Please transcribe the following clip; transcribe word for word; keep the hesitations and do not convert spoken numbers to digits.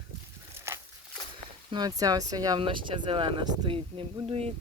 Ну, оця ось явно ще зелена стоїть, не буду її.